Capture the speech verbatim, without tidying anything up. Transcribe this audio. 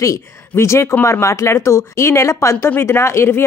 విజయ్ కుమార్ మాట్లాడుతూ ఈ నెల పంతొమ్మిదిన ఇరవై.